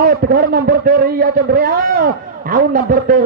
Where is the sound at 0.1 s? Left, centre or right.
Right.